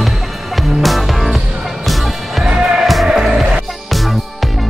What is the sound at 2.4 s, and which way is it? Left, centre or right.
Music, centre.